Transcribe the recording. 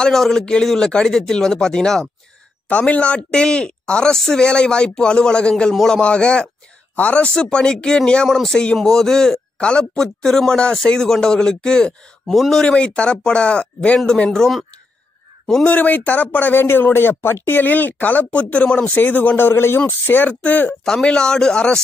அவர்களுக்கு எழுதியுள்ள கடிதத்தில் வந்து பார்த்தீங்கன்னா, தமிழ்நாட்டில் அரசு வேலைவாய்ப்பு அலுவலகங்கள் மூலமாக அரசு பணிக்கு நியமனம் செய்யும் போது கலப்பு திருமண செய்து கொண்டவர்களுக்கு முன்னுரிமை தரப்பட வேண்டும் என்றும், முன்னுரிமை தரப்பட வேண்டியவர்களுடைய பட்டியலில் கலப்பு திருமணம் செய்து கொண்டவர்களையும் சேர்த்து தமிழ்நாடு அரசு.